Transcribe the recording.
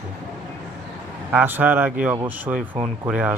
আসার আগে অবশ্যই ফোন করে।